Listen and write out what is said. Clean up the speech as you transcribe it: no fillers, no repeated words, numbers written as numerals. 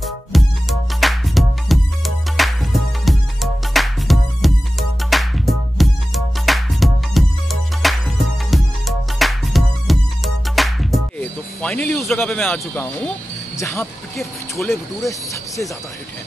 तो फाइनली उस जगह पे मैं आ चुका हूँ जहाँ के छोले भटूरे सबसे ज़्यादा हिट हैं।